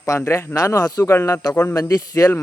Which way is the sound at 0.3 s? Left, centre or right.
Left.